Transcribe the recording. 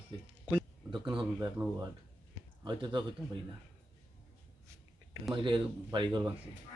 দক্ষিণ কদমতলা 1 নম্বর ওয়ার্ড। হয়তো তো হইতাম পারি না, বাড়িঘর ভাঙছে।